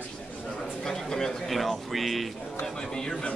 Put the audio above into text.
You know, we